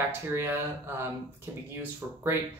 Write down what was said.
Bacteria can be used for great